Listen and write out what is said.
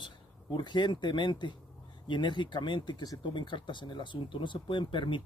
Urgentemente y enérgicamente que se tomen cartas en el asunto. No se pueden permitir.